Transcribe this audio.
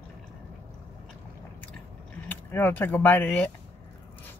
Y'all take a bite of that.